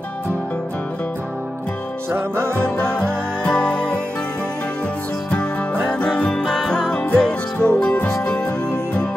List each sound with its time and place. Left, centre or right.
2.1 s music: right
3.4 s music: centre
5.9 s music: centre